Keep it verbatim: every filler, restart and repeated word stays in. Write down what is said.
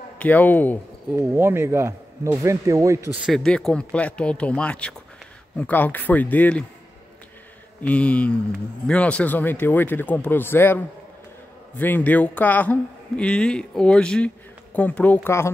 Que é o, o Ômega noventa e oito C D completo automático, um carro que foi dele em mil novecentos e noventa e oito, ele comprou zero, vendeu o carro e hoje comprou o carro.